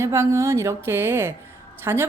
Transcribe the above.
방은 이렇게 자녀.